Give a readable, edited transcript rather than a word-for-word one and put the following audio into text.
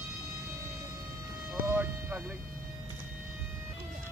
Oh, struggling.